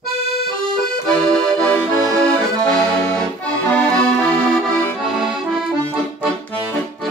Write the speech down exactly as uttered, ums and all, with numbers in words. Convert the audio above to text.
(no speech)